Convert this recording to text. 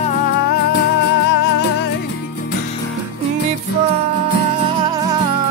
Me faz.